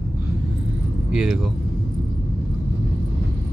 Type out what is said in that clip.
ये देखो।